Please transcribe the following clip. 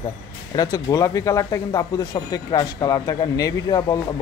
এটা হচ্ছে গোলাপি কালারটা কিন্তু আপুদের সবথেকে ক্রাশ কালার থাকে। আর নেভিটা।